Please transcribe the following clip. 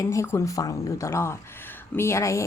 ให้คุณฟังอยู่ตลอด มีอะไร